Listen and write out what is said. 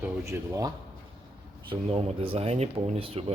G2. Вже в новому дизайні, повністю.